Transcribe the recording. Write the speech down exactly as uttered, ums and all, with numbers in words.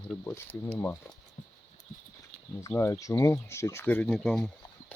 Грибочків нема. Не знаю чому, ще чотири дні тому.